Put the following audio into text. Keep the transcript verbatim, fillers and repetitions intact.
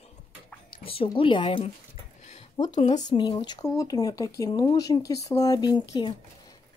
Все, гуляем. Вот у нас Милочка. Вот у нее такие ноженьки слабенькие.